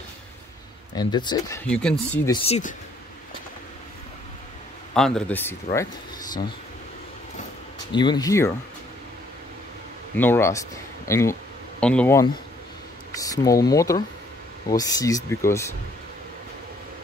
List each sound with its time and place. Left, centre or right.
0.9 s speech: centre
1.7 s speech: centre
2.3 s speech: left
4.9 s speech: centre
7.9 s speech: centre
10.1 s speech: centre